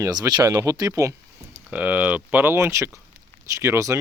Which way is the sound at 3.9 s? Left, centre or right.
Right.